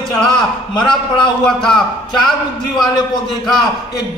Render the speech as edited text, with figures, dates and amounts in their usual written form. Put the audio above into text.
चढ़ा, मरा पड़ा हुआ था। चार बुद्धि वाले को देखा, एक।